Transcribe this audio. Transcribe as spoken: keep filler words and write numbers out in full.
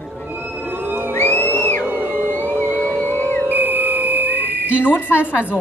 Die Notfallversorgung.